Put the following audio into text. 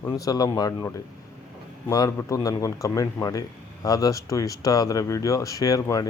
ಒಂದು ಸಲ ಮಾಡಿ ನೋಡಿ. ಮಾಡಿಬಿಟ್ಟು ನನಗೊಂದು ಕಮೆಂಟ್ ಮಾಡಿ. ಆದಷ್ಟು ಇಷ್ಟ ಆದರೆ ವಿಡಿಯೋ ಶೇರ್ ಮಾಡಿ.